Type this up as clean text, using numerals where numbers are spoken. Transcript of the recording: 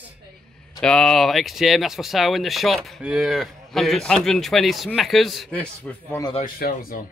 Oh, XTM, that's for sale in the shop. Yeah. 120 smackers. This with one of those shells on.